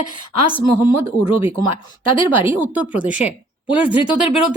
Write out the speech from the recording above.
আস মোহাম্মদ ও রবি কুমার। তাদের বাড়ি উত্তরপ্রদেশে। পুলিশ ধৃতদের বিরুদ্ধে